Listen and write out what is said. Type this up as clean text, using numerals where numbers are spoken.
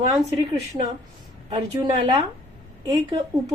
भगवान श्रीकृष्ण अर्जुनाला एक.